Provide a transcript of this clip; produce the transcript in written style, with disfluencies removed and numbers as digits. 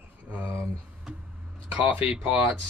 Coffee pots.